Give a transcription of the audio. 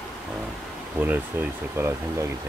보낼 수 있을 거라 생각이 돼요.